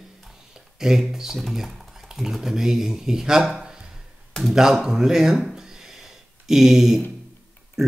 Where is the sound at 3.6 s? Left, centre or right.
Centre.